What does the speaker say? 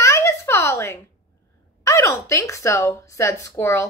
Sky is falling. I don't think so, said Squirrel.